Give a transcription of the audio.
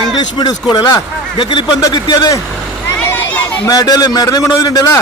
English medium school അല്ലേ? നിങ്ങൾക്ക് ഇപ്പൊ എന്താ കിട്ടിയത്? മെഡലും കൊണ്ടുവന്നിട്ടുണ്ടല്ലേ?